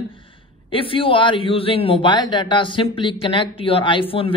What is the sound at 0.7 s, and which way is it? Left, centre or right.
Speech, centre.